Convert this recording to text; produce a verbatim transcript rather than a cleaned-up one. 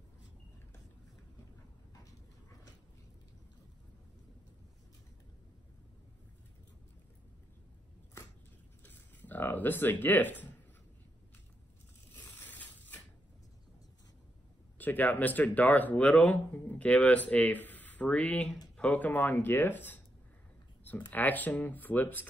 Oh, this is a gift. Check out Mister Darth Little gave us a free Pokemon gift. Some Action Flipz.